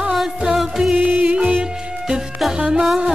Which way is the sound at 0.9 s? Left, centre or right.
Right.